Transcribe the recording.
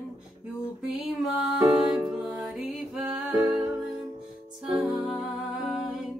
You'll be my bloody Valentine.